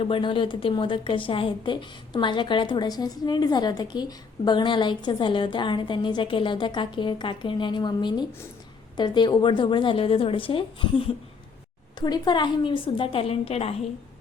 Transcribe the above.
बनवले होते ते मोदक कसे आहेत ते. तर माझ्या कळ्या थोड्याशा अशा नीट झाल्या होत्या की बघण्यालायकच्या झाल्या होत्या आणि त्यांनी ज्या केल्या होत्या काकीने आणि मम्मीनी, तर ते ओबडधोबड झाले होते थोडेसे. थोडीफार आहे, मी सुद्धा टॅलेंटेड आहे.